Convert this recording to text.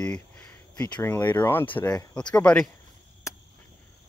Featuring later on today. Let's go, buddy.